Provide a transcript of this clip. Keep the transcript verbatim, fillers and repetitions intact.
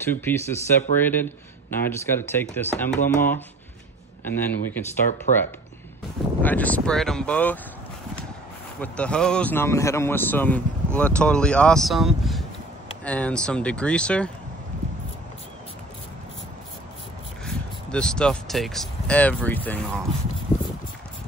Two pieces separated. Now I just gotta take this emblem off and then we can start prep. I just sprayed them both with the hose. Now I'm gonna hit them with some Totally Awesome and some degreaser. This stuff takes everything off.